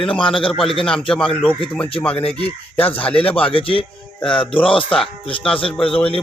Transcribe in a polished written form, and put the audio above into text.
महानगरपालिकेने आमच्या मागणी, लोकहित मंचची मागणी आहे की या झालेल्या बागेची दुरावस्था कृष्णा जवळील.